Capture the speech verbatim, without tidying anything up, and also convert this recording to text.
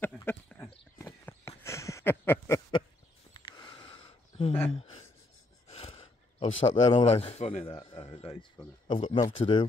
I was sat there and I'm like, That's funny, that. Uh, that is funny. I've got nothing to do.